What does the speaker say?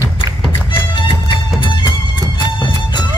(no speech)